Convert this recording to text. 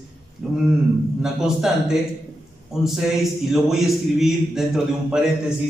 una constante, un 6, y lo voy a escribir dentro de un paréntesis.